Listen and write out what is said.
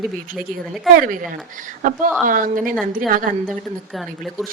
വീട്ടിലേക്ക് തന്നെ കയറി വരികയാണ്. അപ്പോൾ അങ്ങനെ നന്ദിനി ആകെ അന്തം വിട്ട് നിൽക്കുകയാണ്. ഇവളെ കുറിച്ച്.